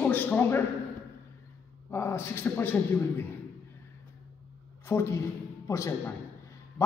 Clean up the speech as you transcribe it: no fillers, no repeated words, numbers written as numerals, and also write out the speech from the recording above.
Stronger, 60% you will win, 40% nine.